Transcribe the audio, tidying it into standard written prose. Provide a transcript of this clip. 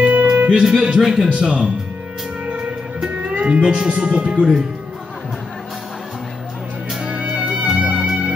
Here's a good drinking song. Une bonne chanson pour picoler.